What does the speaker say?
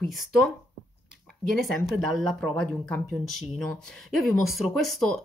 Acquisto viene sempre dalla prova di un campioncino. Io vi mostro questo.